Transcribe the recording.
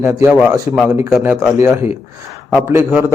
यावा अशी मागणी करण्यात आली आहे. आपले घर.